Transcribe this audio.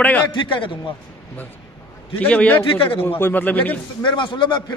पड़ेगा। मैं ठीक करके दूंगा। बस। ठीक है भैया, मैं ठीक करके दूंगा। कोई मतलब ही नहीं। लेकिन मेरे बात सुन लो, मैं फिर।